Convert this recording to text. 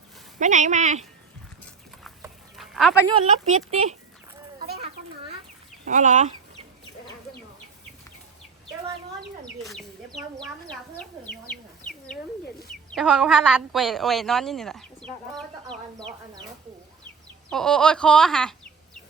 ไปไหนมา เอาปะยุ่นแล้วปิดดิ เขาไปหาคุณหมอ เอาเหรอ แต่ว่านอนอยู่นั่นเย็นดีเดี๋ยวพอบอกว่ามันหลับเพิ่มเพิ่มนอนอยู่น่ะ เออมันเย็น แต่พอกับพาร้านไปโอ้ยนอนอยู่นี่แหละ ก็ต้องเอาอันบออันนั้นมาปู โอ้โอ้โอ้ยคอฮะ